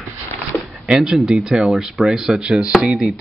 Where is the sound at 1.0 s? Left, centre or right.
Centre.